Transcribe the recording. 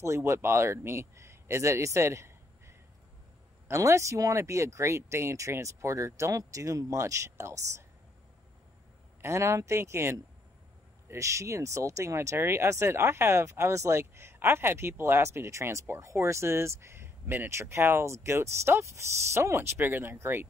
What bothered me is that it said, unless you want to be a Great Dane transporter, don't do much else. And I'm thinking, is she insulting my Terry? I said, I was like, I've had people ask me to transport horses, miniature cows, goats, stuff so much bigger than a Great